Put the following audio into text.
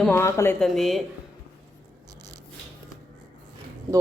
ఆకలి అవుతుంది.